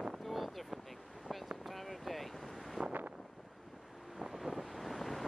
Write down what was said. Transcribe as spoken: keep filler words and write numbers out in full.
Do all different things. Depends on the time of the day.